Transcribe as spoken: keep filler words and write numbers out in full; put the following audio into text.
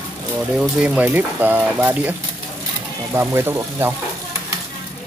Rồi đê ô giê mười lít và ba đĩa ba mươi tốc độ khác nhau.